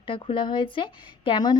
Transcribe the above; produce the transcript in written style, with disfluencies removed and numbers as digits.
খোলা হয়েছে। কেমন?